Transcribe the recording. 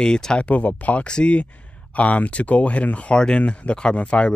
A type of epoxy to go ahead and harden the carbon fiber.